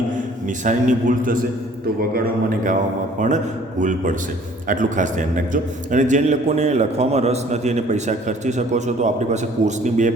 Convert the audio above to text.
નિશાનીની ભૂલ થશે તો વગાડવામાં અને ગાવામાં પણ ભૂલ પડશે. આટલું ખાસ ધ્યાન રાખજો. અને જે લોકોને લખવામાં રસ નથી અને પૈસા ખર્ચી શકો છો, તો આપણી પાસે કોર્સની બે